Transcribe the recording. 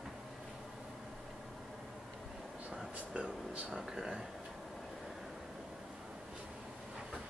So that's those, okay.